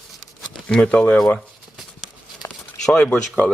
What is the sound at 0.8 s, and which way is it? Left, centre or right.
Speech, centre.